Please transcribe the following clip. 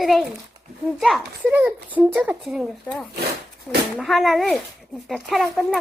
쓰레기. 진짜 쓰레기 진짜 같이 생겼어요. 하나는 일단 촬영 끝나고.